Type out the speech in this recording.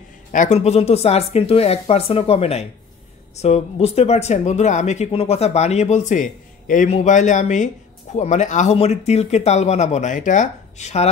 এখন পর্যন্ত চার্জ কিন্তু 1%ও কমে নাই। সো বুঝতে পারছেন বন্ধুরা, আমি কি কোনো কথা বানিয়ে বলছি? এই মোবাইলে আমি মানে আহমরি তিলকে তাল বানাবো না, এটা সারা।